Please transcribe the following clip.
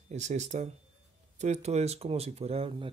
Es esta. Esto es como si fuera una